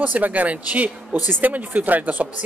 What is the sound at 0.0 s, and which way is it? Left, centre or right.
Speech, right.